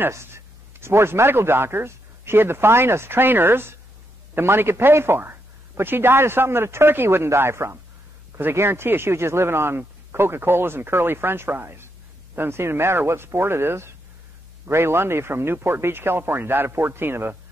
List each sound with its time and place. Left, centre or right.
0.1 s speech: right
7.2 s speech: right
8.4 s speech: right